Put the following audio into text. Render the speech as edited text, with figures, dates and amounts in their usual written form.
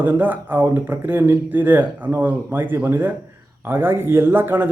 ಅದರಿಂದ ಆ ಒಂದು ಪ್ರಕ್ರಿಯೆ ನಿಂತಿದೆ ಅನ್ನೋ ಮಾಹಿತಿ ಬಂದಿದೆ. ಹಾಗಾಗಿ ಈ ಎಲ್ಲ ಕಾರಣದ.